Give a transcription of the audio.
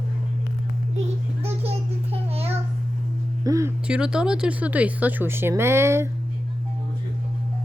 이렇게 해주세요. 뒤로 떨어질 수도 있어. 조심해. 떨어지겠다.